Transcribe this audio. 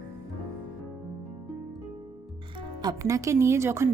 আপনাকে নিয়ে যখন